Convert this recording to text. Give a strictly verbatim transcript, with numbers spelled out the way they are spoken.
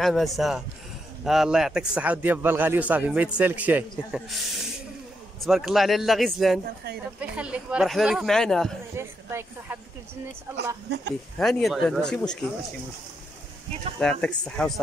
مساء. آه الله يعطيك الصحة وديال با الغالي وصافي ما يتسالك شيء. تبارك الله على لاله غزلان. ربي يخليك. مرحبا بك معنا. الله يخليك، ترحب بك الجنة ان شاء الله. هانيه تبان ماشي مشكل. ماشي مشكل. الله يعطيك الصحة.